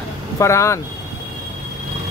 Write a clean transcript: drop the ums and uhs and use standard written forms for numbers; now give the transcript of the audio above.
Farhan.